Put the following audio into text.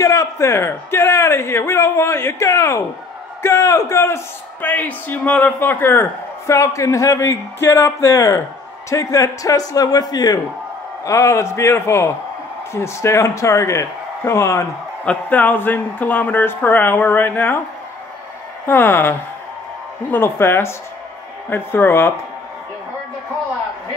Get up there! Get out of here! We don't want you! Go! Go! Go to space, you motherfucker! Falcon Heavy, get up there! Take that Tesla with you! Oh, that's beautiful. Stay on target. Come on. 1,000 kilometers per hour right now. Ah, a little fast. I'd throw up. You heard the call out.